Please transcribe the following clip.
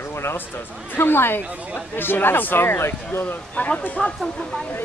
Everyone else doesn't. I'm like, fuck this shit. I don't care. Like, you go to I hope the cops don't come by.